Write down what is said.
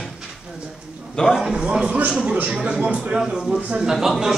Давайте. Вам зручно буде, що ми так будемо стояти, ви будете сидіти? Так от.